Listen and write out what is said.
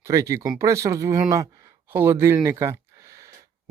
Третій компресор двигуна холодильника.